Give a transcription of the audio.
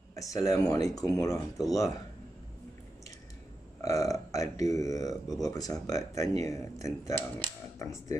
Assalamualaikum warahmatullahi. Ada beberapa sahabat tanya tentang tungsten.